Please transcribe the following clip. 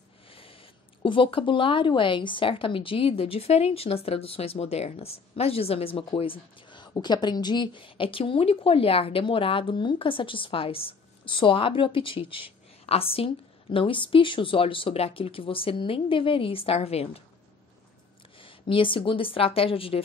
O vocabulário é, em certa medida, diferente nas traduções modernas, mas diz a mesma coisa. O que aprendi é que um único olhar demorado nunca satisfaz, só abre o apetite. Assim, não espiche os olhos sobre aquilo que você nem deveria estar vendo. Minha segunda estratégia de